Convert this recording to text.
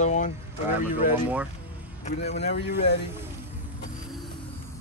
One. All right, I'm gonna go one more. Whenever you're ready.